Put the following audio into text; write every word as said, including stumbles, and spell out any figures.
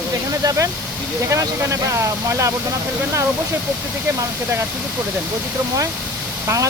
যেখানে যাবেন যেখানে সেখানে ময়লা আবর্জনা ফেলবেন না, আর অবশ্যই প্রকৃতিকে মানুষকে দেখার সুযোগ করে দেন। বৈচিত্র্যময় বাংলা।